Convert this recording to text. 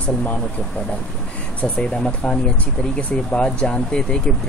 मुसलमानों के ऊपर डाल दिया। सर सैयद अहमद ख़ान ये अच्छी तरीके से ये बात जानते थे कि।